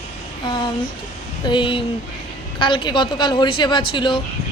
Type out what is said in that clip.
এই কালকে গতকাল হরিসেবা ছিল।